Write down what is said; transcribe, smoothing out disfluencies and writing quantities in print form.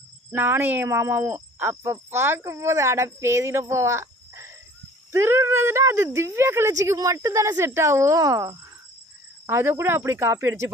நானும் என் மாமாவும். அப்போ பார்க்கும்போது அட பேதியில போவா. திருடுறதுன்னா அது திவ்யா கள்ளச்சிக்கு மட்டும்தானே செட் ஆகும். அதை கூட அப்படி காப்பி அடிச்சு.